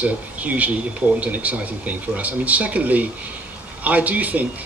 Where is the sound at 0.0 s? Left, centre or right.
Right.